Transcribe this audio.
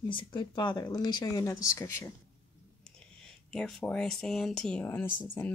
He's a good father. Let me show you another scripture. Therefore I say unto you, and this is in